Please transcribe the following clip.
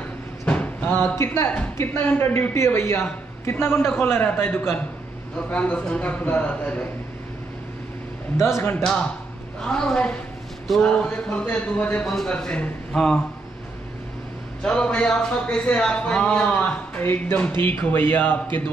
कितना कितना घंटा ड्यूटी है भैया? कितना घंटा खोला रहता है दुकान? दुकान 10 घंटा खुला रहता है भाई। 10 घंटा? हाँ भाई। तो 4 बजे खोलते हैं, 2 बजे बंद करते हैं। हाँ। चलो भैया, आप सब कैसे हैं? आपका हाँ, एकदम ठीक हो भैया, आपके।